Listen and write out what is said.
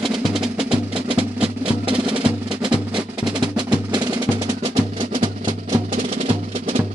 (no speech)